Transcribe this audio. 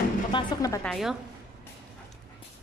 Papasok na ba tayo?